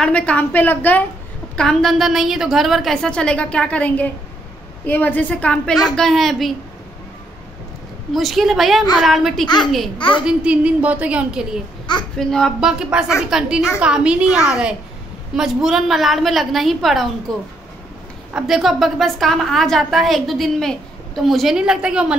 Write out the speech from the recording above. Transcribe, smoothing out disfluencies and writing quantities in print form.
में काम पे लग गए। अब काम धंधा नहीं है तो घर वर कैसा चलेगा, क्या करेंगे? ये वजह से काम पे लग गए हैं। अभी मुश्किल है भैया मलाड में टिकेंगे, 2 दिन 3 दिन बहुत हो गया उनके लिए। फिर अब्बा के पास अभी कंटिन्यू काम ही नहीं आ रहा है, मजबूरन मलाड में लगना ही पड़ा उनको। अब देखो अब्बा के पास काम आ जाता है 1-2 दिन में, तो मुझे नहीं लगता कि वो।